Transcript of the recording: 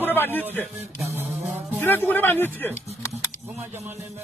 Ne b'a ni tigɛ. Jinɛjugu, ne b'a ni tigɛ.